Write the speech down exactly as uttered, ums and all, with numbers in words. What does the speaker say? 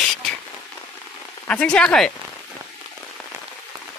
आथिं सायाखै?